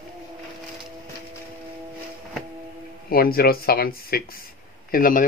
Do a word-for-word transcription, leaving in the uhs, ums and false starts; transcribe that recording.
One zero seven six இந்த மாதிரி.